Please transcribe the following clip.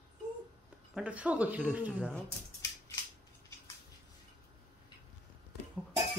Maar dat vogeltje lust het wel.